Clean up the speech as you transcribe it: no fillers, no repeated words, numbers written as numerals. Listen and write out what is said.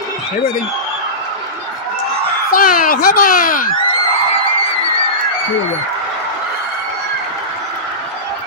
Stay with him. 5, come on! Here we go.